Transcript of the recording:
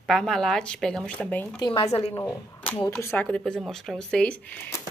Parmalat, pegamos também. Tem mais ali no outro saco, depois eu mostro pra vocês.